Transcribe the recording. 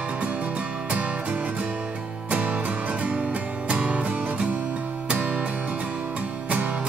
(no speech)